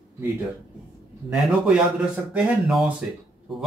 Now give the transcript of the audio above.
Metre. Nano को याद रख सकते हैं 9 से।